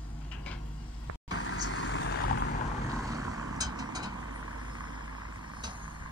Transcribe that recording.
(no speech)